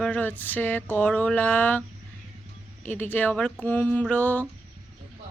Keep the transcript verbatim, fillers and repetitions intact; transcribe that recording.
হচ্ছে করলা, এদিকে আবার কুমড়ো।